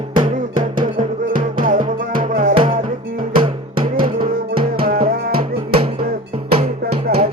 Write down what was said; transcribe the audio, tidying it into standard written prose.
श्री संत सद्गुरु बाळूमामा महाराज की जय. श्री गुरु मुळे महाराज की जय. श्री संत.